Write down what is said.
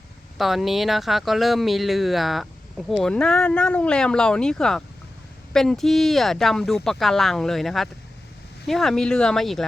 ตอนนี้นะคะก็เริ่มมีเรือ โอ้โห หน้าโรงแรมเรานี่ค่ะ เป็นที่ดำดูปะการังเลยนะคะ นี่ค่ะมีเรือมาอีกแล้ว